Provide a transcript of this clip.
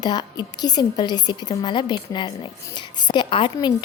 इतकी simple recipe तुम्हाला भेटणार नाही. 7 ते 8 मिनटं.